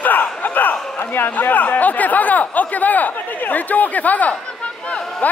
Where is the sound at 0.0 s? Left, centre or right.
Left.